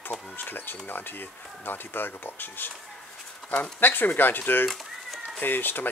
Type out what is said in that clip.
Problems collecting 90 burger boxes. Next thing we're going to do is to make